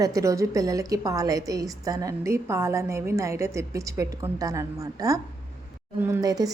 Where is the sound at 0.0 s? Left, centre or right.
Centre.